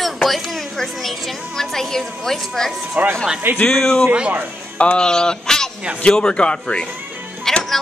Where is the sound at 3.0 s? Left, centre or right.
Right.